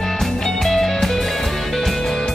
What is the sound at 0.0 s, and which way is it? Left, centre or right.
Music, centre.